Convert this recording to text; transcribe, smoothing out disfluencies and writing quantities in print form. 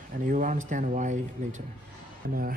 And you'll understand why later. And